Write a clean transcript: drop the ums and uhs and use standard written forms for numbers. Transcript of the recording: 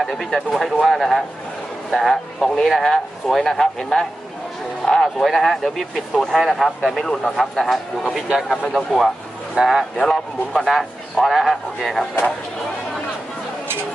เดี๋ยวพี่จะดูให้ดูว่านะฮะ ตรงนี้นะฮะสวยนะครับเห็นไหม สวยนะฮะเดี๋ยวพี่ปิดตูดให้นะครับ แต่ไม่หลุดหรอกครับนะฮะอยู่กับพี่แจ็คครับไม่ต้องกลัวนะฮะเดี๋ยวเราหมุนก่อนนะอ๋อนะฮะโอเคครับนะฮะ